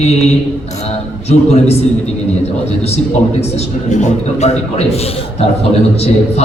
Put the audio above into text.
জোর করে মিছিল মিটিংয়ে নিয়ে যাওয়া, যেহেতু politics student political party করে, তার ফলে হচ্ছে।